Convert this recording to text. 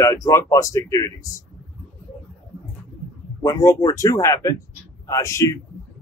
Drug busting duties. When World War II happened, she